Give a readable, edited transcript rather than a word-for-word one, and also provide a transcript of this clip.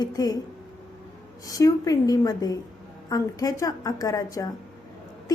इथे शिवपिंडीमध्ये अंगठ्याच्या आकाराच्या.